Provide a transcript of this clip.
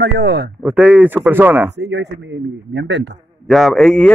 No, yo. Usted y su persona. Sí, yo hice mi invento. Ya, y